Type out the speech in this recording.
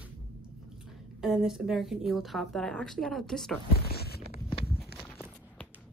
And then this American Eagle top that I actually got at this store.